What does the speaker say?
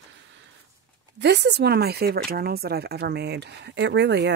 This is one of my favorite journals that I've ever made. It really